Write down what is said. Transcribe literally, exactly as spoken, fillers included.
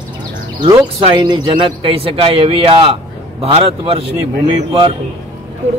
લોકશાહીની જનક કહી શકાય એવી આ ભારત વર્ષની ભૂમિ પર.